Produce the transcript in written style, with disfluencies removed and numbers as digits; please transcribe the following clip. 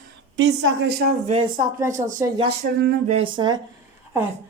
Biz arkadaşlar vs atmaya çalışacağız. Yaşlarının vs. Evet.